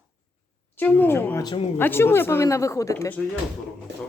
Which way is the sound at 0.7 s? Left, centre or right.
Left.